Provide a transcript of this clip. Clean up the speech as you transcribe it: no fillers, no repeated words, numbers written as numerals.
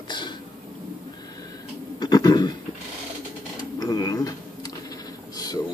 So